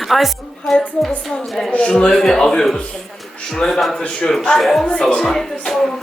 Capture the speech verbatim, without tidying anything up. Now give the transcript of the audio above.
Ay, Hayatın odasını önce dekorelim. Şunları bir alıyoruz. Şunları ben taşıyorum şeye, Ay, onları salona. içeri getir salona.